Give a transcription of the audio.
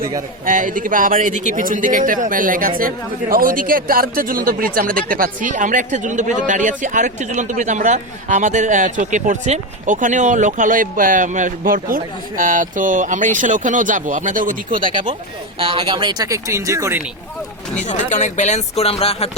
এদিকে বা আবার এদিকে পিছন দিকে একটা লেক আছে, ওদিকে একটা আরেকটা ঝুলন্ত ব্রিজ আমরা দেখতে পাচ্ছি। আমরা একটা ঝুলন্ত ব্রিজ দাঁড়িয়ে আছি, আরেকটা ঝুলন্ত ব্রিজ আমরা আমাদের চোখে পড়ছে, ওখানেও লোকালয় ভরপুর। তো আমরা ইনশাল্লাহ ওখানেও যাবো, আপনাদের ওদিকেও দেখাবো। আগে আমরা এটাকে একটু এনজয় করে নিই, নিজেদেরকে অনেক ব্যালেন্স করে আমরা হাঁটতে।